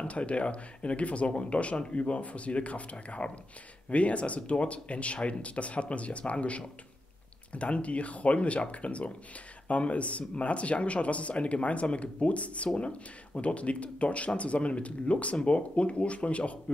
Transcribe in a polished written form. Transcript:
Anteil der Energieversorgung in Deutschland über fossile Kraftwerke haben. Wer ist also dort entscheidend? Das hat man sich erstmal angeschaut. Dann die räumliche Abgrenzung. Man hat sich angeschaut, was ist eine gemeinsame Gebotszone, und dort liegt Deutschland zusammen mit Luxemburg und ursprünglich auch